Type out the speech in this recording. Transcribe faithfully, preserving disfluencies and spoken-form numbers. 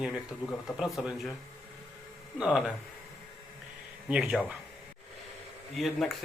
Nie wiem, jak to długa ta praca będzie. No ale niech działa. Jednak.